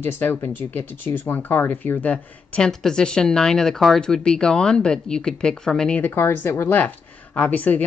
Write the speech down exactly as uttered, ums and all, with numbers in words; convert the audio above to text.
Just opened. You get to choose one card. If you're the tenth position, nine of the cards would be gone, but you could pick from any of the cards that were left. Obviously, the